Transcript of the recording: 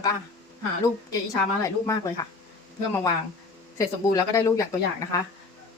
ก็หารูปเกอิชามาหลายรูปมากเลยค่ะ เพื่อมาวางเสร็จสมบูรณ์แล้วก็ได้รูปอย่างตัวอย่างนะคะ